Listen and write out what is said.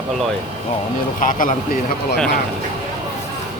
อร่อย อ๋อ นี่ลูกค้าการันตีนะครับ อร่อยมาก